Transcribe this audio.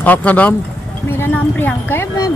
आपका नाम? मेरा नाम प्रियंका है, मैं।